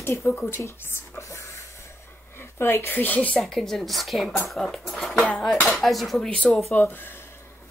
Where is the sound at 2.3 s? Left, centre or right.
Left.